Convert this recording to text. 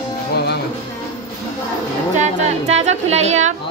चाचा चाचा खिलाइए आप।